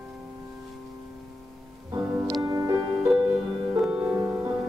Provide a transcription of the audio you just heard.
(no speech)